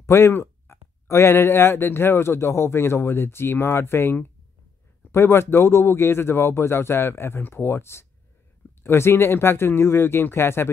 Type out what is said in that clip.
Oh yeah, and Nintendo, the whole thing is over the Gmod thing. Pretty much no notable games of developers outside of FN ports. We're seeing the impact of the new video game class.